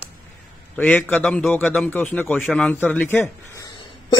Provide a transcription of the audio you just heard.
तो एक कदम दो कदम के उसने क्वेश्चन आंसर लिखे।